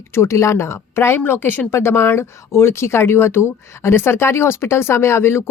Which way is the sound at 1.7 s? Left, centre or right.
Left.